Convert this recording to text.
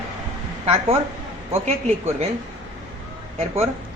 তারপর okay click করবেন। এরপর।